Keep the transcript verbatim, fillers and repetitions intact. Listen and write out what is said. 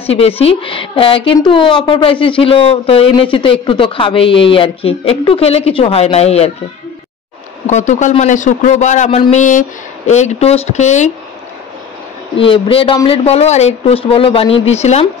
বেশি, কিন্তু অফার প্রাইসে ছিল তো এনেছি, তো একটু তো খাবেই এই আর কি, একটু খেলে কিছু হয় না এই আর কি। গতকাল মানে শুক্রবার আমার মেয়ে এগ টোস্ট খেয়ে, ইয়ে ব্রেড অমলেট বলো আর এগ টোস্ট বলো বানিয়ে দিয়েছিলাম।